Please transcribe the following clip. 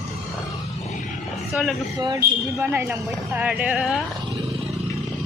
स' लोगोफोर, बिदिबा नायलांबाय थादो।